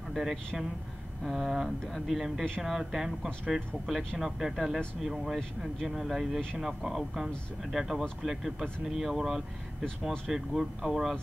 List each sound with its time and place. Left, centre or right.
0.1 s speech: centre